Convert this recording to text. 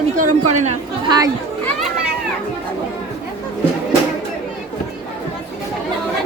ওরম করে না ভাই।